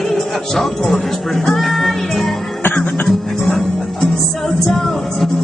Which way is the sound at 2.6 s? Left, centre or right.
Left.